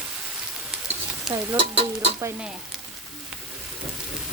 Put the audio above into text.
ใส่รสดีลงไปแน่